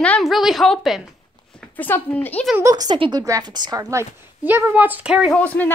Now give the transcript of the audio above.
And I'm really hoping for something that even looks like a good graphics card. Like, you ever watched Kerry Holzman?